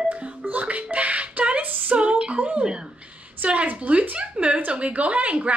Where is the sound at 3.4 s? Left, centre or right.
Right.